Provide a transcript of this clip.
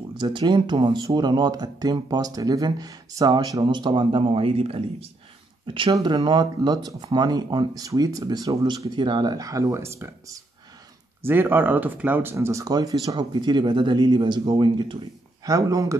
The train to منصورة نقط at 10 past 11، الساعة 10:30، طبعا ده مواعيد يبقى leaves. Children نقط lots of money on sweets، بيصرفوا فلوس كتير على الحلوى، spends. There are a lot of clouds in the sky، في سحب كتير، يبقى ده دليل يبقى is going to rain. How long.